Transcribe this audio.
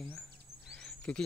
क्योंकि।